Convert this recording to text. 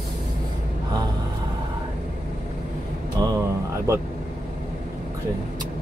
뭐 그래.